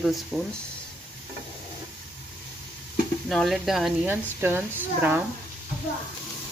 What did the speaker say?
Tablespoons. Now let the onions turns brown.